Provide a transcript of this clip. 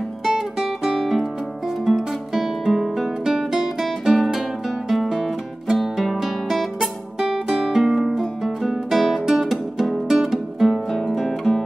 (no speech)